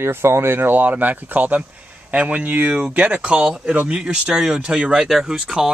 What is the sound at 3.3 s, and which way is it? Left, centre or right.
Speech, centre.